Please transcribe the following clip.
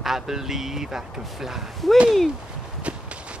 I believe I can fly. Whee!